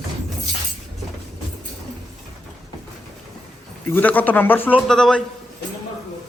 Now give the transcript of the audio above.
এগুলা কত number floor দাদা ভাই?